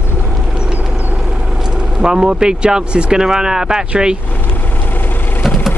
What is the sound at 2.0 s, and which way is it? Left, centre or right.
Speech, centre.